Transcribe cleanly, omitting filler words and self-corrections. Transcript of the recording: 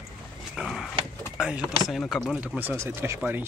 Aí já tá saindo, acabando, tá começando a sair transparente.